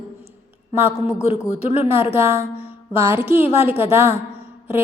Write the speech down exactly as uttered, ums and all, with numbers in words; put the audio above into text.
మాకు ముగ్గురు కూతుళ్ళున్నారుగా, వారికి ఇవ్వాలి కదా.